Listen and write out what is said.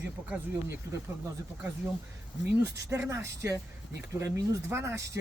Pokazują, niektóre prognozy pokazują minus 14, niektóre minus 12.